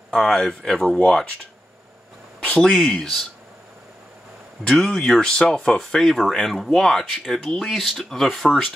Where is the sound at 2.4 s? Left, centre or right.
Centre.